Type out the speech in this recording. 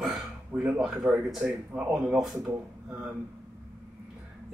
We look like a very good team, on and off the ball.